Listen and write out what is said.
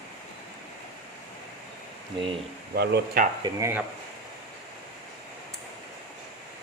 นี่ว่ารสชาติเป็นไงครับ